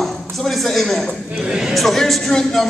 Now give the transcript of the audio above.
Somebody say amen. Amen. So here's truth number